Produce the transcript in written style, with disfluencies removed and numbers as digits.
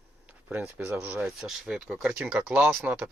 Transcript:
В принципі, загружається швидко. Картинка класна.